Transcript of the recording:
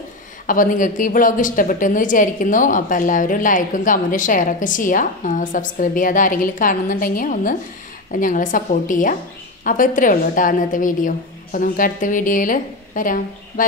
അപ്പോൾ നിങ്ങൾക്ക് ഈ വ്ളോഗ് ഇഷ്ടപ്പെട്ടു എന്ന് വിചാരിക്കുന്നു. അപ്പോൾ എല്ലാവരും ലൈക്കും കമൻറ്റും ഷെയറൊക്കെ ചെയ്യുക. സബ്സ്ക്രൈബ് ചെയ്യാതെ ആരെങ്കിലും കാണുന്നുണ്ടെങ്കിൽ ഒന്ന് ഞങ്ങളെ സപ്പോർട്ട് ചെയ്യുക. അപ്പോൾ ഇത്രയേ ഉള്ളൂ കേട്ടോ അന്നത്തെ വീഡിയോ. അപ്പോൾ നമുക്ക് അടുത്ത വീഡിയോയിൽ വരാം. ബൈ.